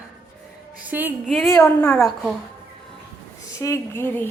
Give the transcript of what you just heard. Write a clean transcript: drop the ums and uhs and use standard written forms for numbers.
শিগগিরই ওড়না রাখো, শিগগিরই।